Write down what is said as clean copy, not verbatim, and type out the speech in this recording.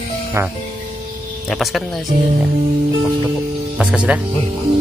Nah. Ya, pas kan sih ya. Pas sudah kok. Pas kah sudah?